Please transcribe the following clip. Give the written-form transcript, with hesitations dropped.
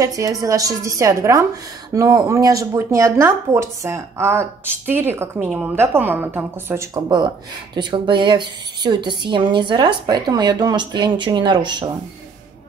Я взяла 60 грамм, но у меня же будет не одна порция, а 4 как минимум, да, по-моему, там кусочка было. То есть как бы я все это съем не за раз, поэтому я думаю, что я ничего не нарушила.